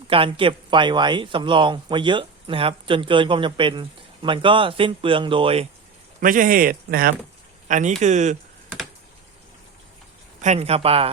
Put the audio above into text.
การเก็บไฟไว้สำรองไว้เยอะนะครับ จนเกินความจำเป็น มันก็สิ้นเปลืองโดย ไม่ใช่เหตุนะครับ อันนี้คือ แผ่นคาปา